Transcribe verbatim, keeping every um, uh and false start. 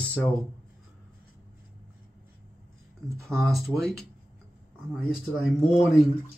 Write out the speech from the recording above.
Sell in the past week. I know yesterday morning.